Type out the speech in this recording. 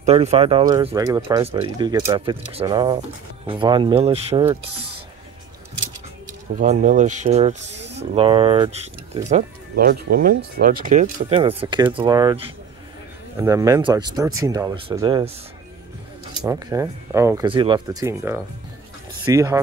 $35 regular price, but you do get that 50% off. Von Miller shirts. Von Miller shirts, large. Is that large women's? Large kids? I think that's the kids large. And then men's large, $13 for this. Okay. Oh, because he left the team, though. Seahawks.